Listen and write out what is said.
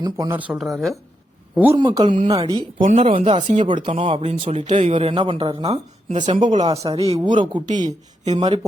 பொன்னர் சொல்றாரு. ஊர் மக்கள் முன்னாடி பொன்னரை வந்து அசிங்கப்படுத்தணும் அப்படின்னு சொல்லிட்டு இவர் என்ன பண்றாருன்னா, இந்த செம்பகுல ஆசாரி ஊரை கூட்டி இது மாதிரி